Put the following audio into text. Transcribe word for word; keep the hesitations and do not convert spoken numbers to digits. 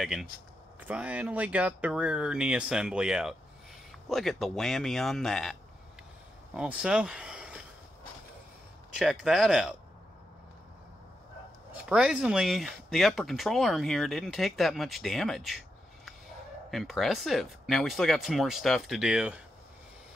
Finally got the rear knee assembly out. Look at the whammy on that. Also, check that out. Surprisingly, the upper control arm here didn't take that much damage. Impressive. Now we still got some more stuff to do.